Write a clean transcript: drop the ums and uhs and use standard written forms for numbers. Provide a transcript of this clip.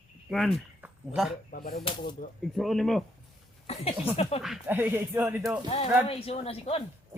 Kwan. Unsa? Babaruga po bro. Igsuon nimo. Ay, igsoon dito. Brad. Ay, igsuon na si Kon.